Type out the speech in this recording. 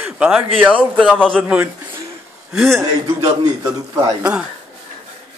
We hakken je hoofd eraf als het moet. Nee, doe dat niet. Dat doet pijn.